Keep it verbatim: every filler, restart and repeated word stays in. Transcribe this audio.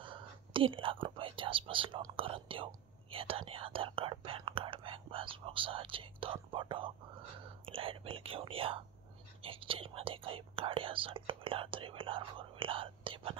तीन लाख रुपयाच्या आसपास लोन करून देऊ. येताना आधार card, PAN card, bank passbook, सहा चेक, दोन photo, light bill घेऊन या. एक्सचेंजमध्ये काही गाडी असेल, two wheeler, three wheeler, four wheeler, ते पण.